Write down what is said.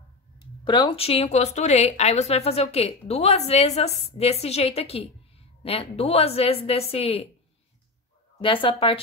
Prontinho, costurei. Aí, você vai fazer o quê? Duas vezes desse jeito aqui, né? Duas vezes dessa parte.